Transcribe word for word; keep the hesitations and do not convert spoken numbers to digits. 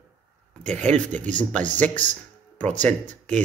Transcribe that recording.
Der Hälfte, wir sind bei sechs Prozent.